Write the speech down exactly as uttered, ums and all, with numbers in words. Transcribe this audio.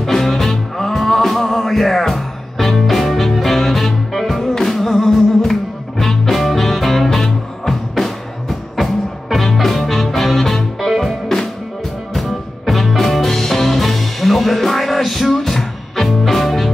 Oh, yeah. You know the line I shoot.